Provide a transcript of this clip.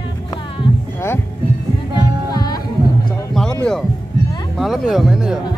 Eh? Malam ya? Malam ya mainnya ya?